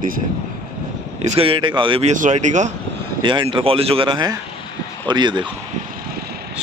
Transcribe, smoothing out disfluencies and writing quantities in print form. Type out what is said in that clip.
से। इसका गेट एक आगे भी है सोसाइटी का, यहाँ इंटर कॉलेज वगैरह है। और ये देखो।